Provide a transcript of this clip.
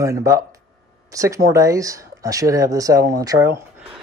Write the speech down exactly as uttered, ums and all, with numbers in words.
In about six more days, I should have this out on the trail.